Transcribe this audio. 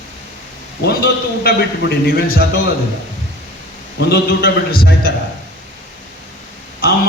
ಒಂದೊತ್ತು ಊಟ ಬಿಟ್ಬಿಡಿ, ನೀವೇನು ಸತ್ತೋಗೋದಿಲ್ಲ. ಒಂದೊತ್ತು ಊಟ ಬಿಟ್ಟರೆ ಸಾಯ್ತಾರ? ಆ.